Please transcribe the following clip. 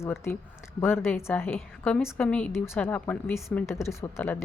वरती भर द्यायचा आहे. कमीत कमी दिवसाला आपण 20 मिनटं तरी स्वतःला.